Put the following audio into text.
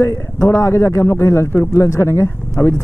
थोड़ा आगे जाके हम लोग कहीं लंच करेंगे। अभी।